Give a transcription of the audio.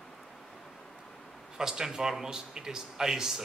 First and foremost, it is eye surgery.